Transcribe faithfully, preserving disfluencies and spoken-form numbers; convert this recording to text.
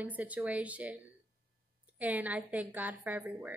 Situation, and I thank God for every word.